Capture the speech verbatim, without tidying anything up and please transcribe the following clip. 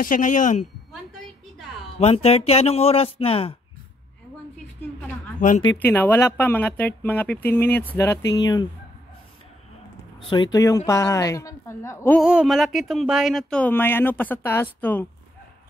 Siya ngayon? one thirty daw. one thirty, anong oras na? Eh, one fifteen pa lang ata. one fifteen na. Wala pa, mga thirty, mga fifteen minutes, darating yun. So ito yung bahay. Naman pala, oh. Oo, malaki tong bahay na to. May ano pa sa taas to.